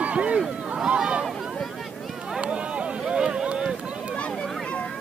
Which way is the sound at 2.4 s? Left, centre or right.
Right.